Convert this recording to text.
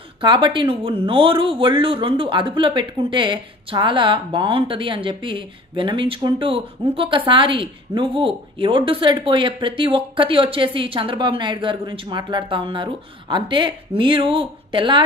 కాబట్టి నువ్వు నోరు ఒళ్ళు రెండు అదుపులో పెట్టుకుంటే చాలా బాగుంటుంది అని చెప్పి విన్నవించుకుంటూ, ఇంకొకసారి నువ్వు ఈ రోడ్డు సైడ్ పోయే ప్రతి ఒక్కటి వచ్చేసి చంద్రబాబు నాయుడు గారి గురించి మాట్లాడుతూ ఉన్నారు. అంటే మీరు.